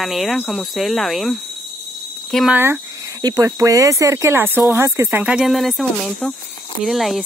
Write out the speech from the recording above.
Manera, como ustedes la ven, quemada. Y pues puede ser que las hojas que están cayendo en este momento, miren, ahí.